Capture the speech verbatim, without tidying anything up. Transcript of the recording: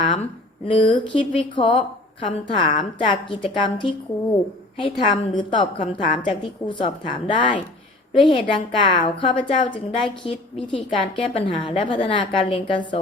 ม หรือคิดวิเคราะห์คำถามจากกิจกรรมที่ครูให้ทำหรือตอบคำถามจากที่ครูสอบถามได้ ด้วยเหตุดังกล่าว ข้าพเจ้าจึงได้คิดวิธีการแก้ปัญหาและพัฒนาการเรียนการสอน